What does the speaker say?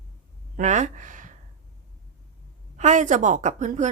นะ ไพ่จะบอกกับเพื่อนๆ